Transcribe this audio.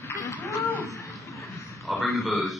I'll bring the booze.